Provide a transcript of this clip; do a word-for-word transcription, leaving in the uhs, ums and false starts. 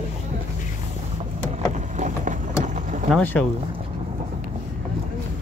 Намешаву.